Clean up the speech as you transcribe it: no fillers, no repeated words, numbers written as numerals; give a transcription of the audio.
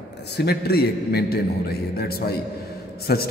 Symmetry एक maintain हो रही है, that's why such.